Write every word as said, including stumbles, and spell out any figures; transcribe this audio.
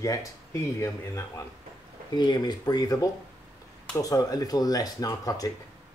Get helium in that one. Helium is breathable. It's also a little less narcotic.